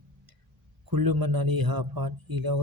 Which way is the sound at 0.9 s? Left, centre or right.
Right.